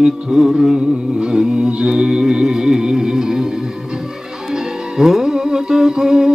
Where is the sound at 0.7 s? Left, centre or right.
Centre.